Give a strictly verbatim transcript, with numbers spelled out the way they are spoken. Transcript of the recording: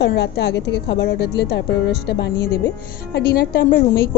কারণ রাতে আগে থেকে খাবার অর্ডার দিলে তারপরে ওরা সেটা বানিয়ে দেবে। আর ডিনারটা আমরা রুমেই।